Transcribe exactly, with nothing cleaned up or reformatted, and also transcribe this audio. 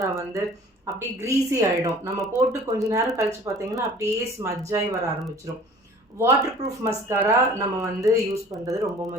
வந்து அப்படியே க்ரீஸி ஆகிடும். நம்ம போட்டு கொஞ்ச நேரம் கழிச்சு பார்த்தீங்கன்னா அப்படியே ஸ்மஜ்ஜாகி வர ஆரம்பிச்சிரும். Water proof mascara நம்ம வந்து யூஸ் பண்ணுறது ரொம்ப.